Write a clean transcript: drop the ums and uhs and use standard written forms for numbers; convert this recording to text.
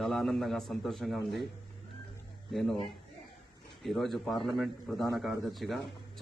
చాలా ఆనందంగా, సంతోషంగా ఉంది. నేను ఈరోజు పార్లమెంట్ ప్రధాన కార్యదర్శిగా.